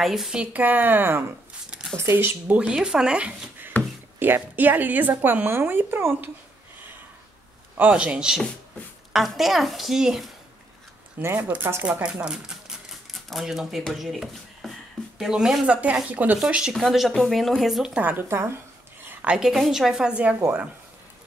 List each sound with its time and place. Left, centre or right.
0.0 s speech: centre; by 2.6 s right
2.6 s a woman's voice: centre
4.2 s speech: right
7.7 s a woman's voice: centre
11.1 s speech: right
12.0 s a woman's voice: centre
15.7 s a woman's voice: centre
16.7 s a woman's voice: centre
17.9 s speech: right
19.0 s a woman's voice: centre